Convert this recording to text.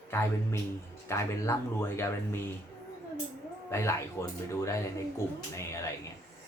กลายเป็นมี กลายเป็นร่ำรวย กลายเป็นมี หลายๆคนไปดูได้เลยในกลุ่มในอะไรเงี้ย